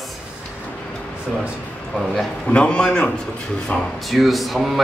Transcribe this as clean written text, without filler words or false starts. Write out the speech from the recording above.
素晴らしい。このね、これ何枚目なんですか、通算。 13枚。